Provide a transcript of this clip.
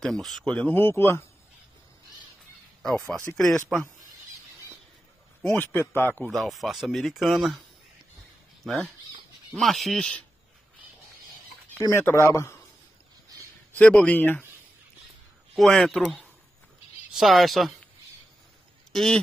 Temos colhendo rúcula, alface crespa, um espetáculo da alface americana, né? Maxixe, pimenta braba, cebolinha, coentro, sarça e